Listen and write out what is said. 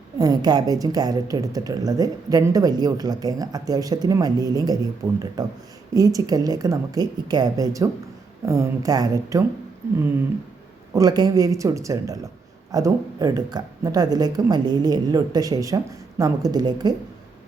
ക്യാബേജും ക്യാരറ്റും എടുത്തിട്ടുള്ളത്. രണ്ട് വലിയ ഉരുളക്കിഴങ്ങ്, അത്യാവശ്യത്തിന് മല്ലിയിലയും കരിവേപ്പും ഉണ്ട് കേട്ടോ. ഈ ചിക്കനിലേക്ക് നമുക്ക് ഈ ക്യാബേജും ക്യാരറ്റും ഉരുളക്കിഴങ്ങ് വേവിച്ചൊടിച്ചിട്ടുണ്ടല്ലോ, അതും എടുക്കാം. എന്നിട്ട് അതിലേക്ക് മല്ലിയില എല്ലാം ഇട്ട ശേഷം നമുക്കിതിലേക്ക്